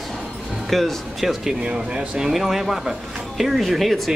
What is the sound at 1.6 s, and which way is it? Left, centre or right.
Speech, right.